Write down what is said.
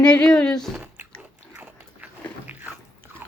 Öneriyoruz.